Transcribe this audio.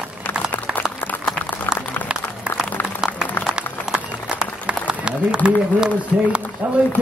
VP of Real Estate, LA.